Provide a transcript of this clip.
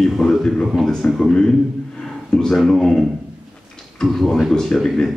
Le développement des 5 communes. Nous allons toujours négocier avec les